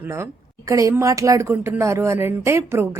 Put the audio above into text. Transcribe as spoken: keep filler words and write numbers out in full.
ఇక్కడ ఏం మాట్లాడుకుంటున్నారు అని అంటే ప్రోగ్రామ్.